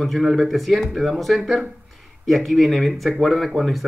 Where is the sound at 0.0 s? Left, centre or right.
Centre.